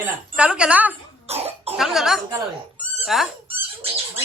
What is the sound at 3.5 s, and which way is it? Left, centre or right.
Rodents, centre.